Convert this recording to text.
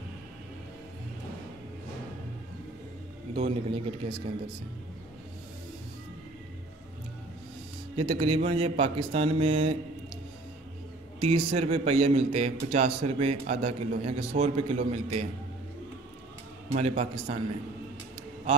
दो निकली गिटके इसके अंदर से। ये तकरीबन ये पाकिस्तान में 30 रुपये पहिया मिलते हैं, 50 रुपये आधा किलो, यानी कि 100 रुपये किलो मिलते हैं हमारे पाकिस्तान में।